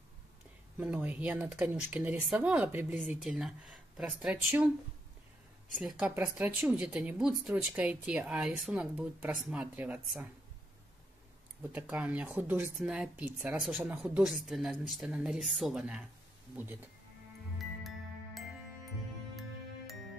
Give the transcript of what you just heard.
Мной. Я на тканюшке нарисовала приблизительно, прострочу, слегка прострочу, где-то не будет строчка идти, а рисунок будет просматриваться. Вот такая у меня художественная пицца. Раз уж она художественная, значит, она нарисованная будет.